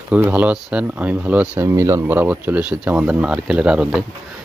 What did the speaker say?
খুবই ভালো আছেন। আমি ভালো আছি। আমি মিলন বরাবর চলে এসেছি আমাদের নারকেলের আড়তে।